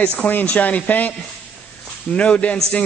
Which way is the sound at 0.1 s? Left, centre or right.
Left.